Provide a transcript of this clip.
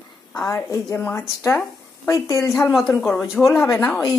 আর এই যে মাছটা ওই তেল ঝাল মতন করবো, ঝোল হবে না, ওই।